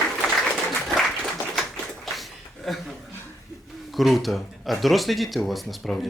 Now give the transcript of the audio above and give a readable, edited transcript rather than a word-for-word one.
Круто. А дорослі діти у вас насправді?